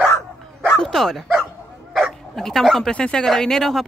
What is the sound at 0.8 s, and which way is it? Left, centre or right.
Bow-wow, centre.